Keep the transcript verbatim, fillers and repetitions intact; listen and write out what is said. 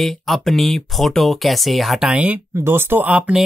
अपनी फोटो कैसे हटाएं। दोस्तों, आपने।